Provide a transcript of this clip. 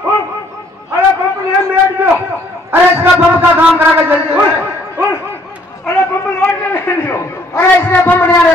अरे पंप नहीं बैठ गयो। अरे इसका पंप का काम करा के जल्दी। अरे पंप लौट के ले लियो। अरे इसने पंप नहीं।